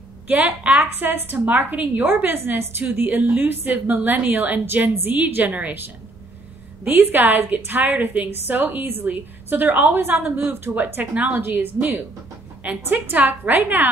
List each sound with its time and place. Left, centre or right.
0.3 s a woman's voice: right
6.8 s a woman's voice: right